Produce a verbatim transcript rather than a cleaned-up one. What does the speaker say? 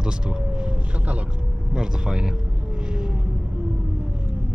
Do stu. Katalog. Bardzo fajnie.